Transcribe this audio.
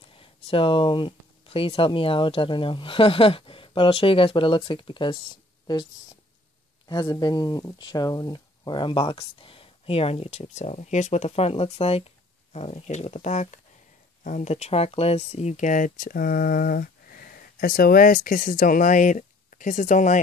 So please help me out. I don't know. But I'll show you guys what it looks like because there's hasn't been shown or unboxed here on YouTube. So here's what the front looks like. Here's what the back. On the track list, you get SOS, Kisses Don't Lie, Kisses Don't Lie.